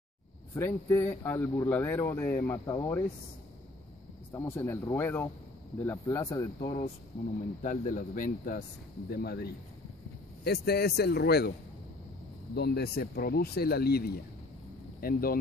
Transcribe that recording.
Frente al burladero de matadores, estamos en el ruedo de la Plaza de Toros Monumental de las Ventas de Madrid. Este es el ruedo donde se produce la lidia, en donde